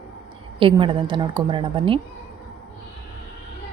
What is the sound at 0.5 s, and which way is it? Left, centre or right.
A woman's voice, centre.